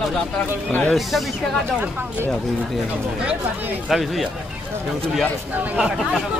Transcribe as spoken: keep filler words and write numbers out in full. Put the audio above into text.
Yes.